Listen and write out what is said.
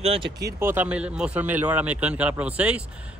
Gigante aqui, depois eu vou estar mostrando melhor a mecânica lá pra vocês.